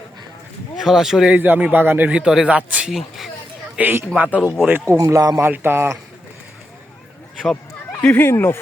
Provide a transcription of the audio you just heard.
সরাসরি এই যে আমি বাগানের ভিতরে যাচ্ছি, এই মাথার উপরে কমলা, মালটা, সব বিভিন্ন।